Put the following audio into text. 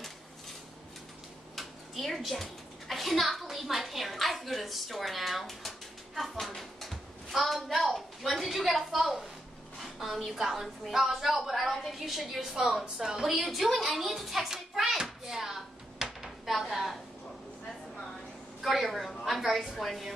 Dear Jenny, I cannot believe my parents. I have to go to the store now. Have fun. No. When did you get a phone? You got one for me. No, but I don't think you should use phones, so. What are you doing? I need to text my friend. Yeah. About that. That's mine. Go to your room. I'm very disappointed in you.